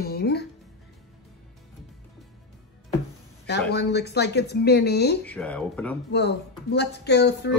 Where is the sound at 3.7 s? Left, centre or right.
Left.